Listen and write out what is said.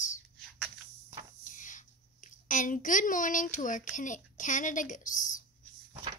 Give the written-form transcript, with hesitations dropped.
And good morning to our Canada goose.